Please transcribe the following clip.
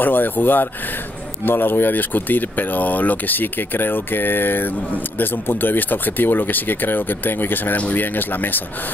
Forma de jugar, no las voy a discutir, pero lo que sí que creo que, desde un punto de vista objetivo, lo que sí que creo que tengo y que se me da muy bien es la mesa.